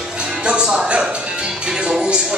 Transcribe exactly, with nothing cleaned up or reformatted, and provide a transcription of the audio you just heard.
Don't sign up because I won't.